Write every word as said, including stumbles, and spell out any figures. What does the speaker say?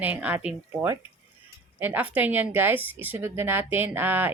Na yung ating pork. And after nyan guys, isunod na natin, uh,